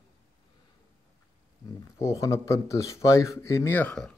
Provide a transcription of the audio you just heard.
Volgende punt is 5 en 9.